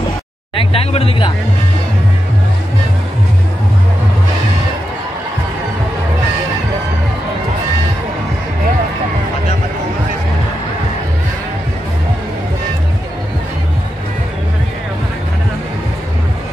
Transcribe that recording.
Tank బండి దగ్గర.